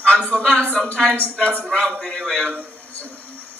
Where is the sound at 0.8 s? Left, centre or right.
Centre.